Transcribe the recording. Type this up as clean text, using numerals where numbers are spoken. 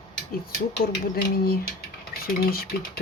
І цукор буде мені всю ніч.